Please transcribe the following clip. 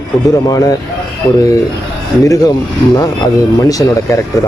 கொடூரமான ஒரு மிருகம்னா அது மனுஷனோட கேரக்டர் தான்.